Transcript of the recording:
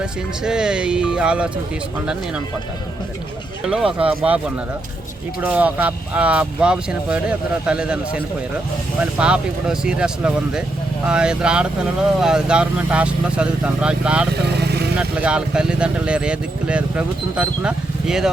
ఆలోచించి ఈ ఆలోచన తీసుకోండి అని నేను అనుకుంటాను. ఒక బాబు ఉన్నారు. ఇప్పుడు ఒక బాబు చనిపోయాడు, ఇద్దరు తల్లిదండ్రులు చనిపోయారు. మళ్ళీ పాప ఇప్పుడు సీరియస్లో ఉంది. ఇద్దరు ఆడపిల్లలు గవర్నమెంట్ హాస్టల్లో చదువుతున్నారు. ఇప్పుడు ఆడపిల్లలు ముగ్గురు ఉన్నట్లుగా వాళ్ళ తల్లిదండ్రులు లేరు, ఏ దిక్కు లేదు. ప్రభుత్వం తరపున ఏదో.